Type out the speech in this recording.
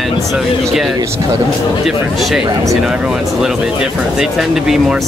And so you get different shapes, you know, everyone's a little bit different. They tend to be more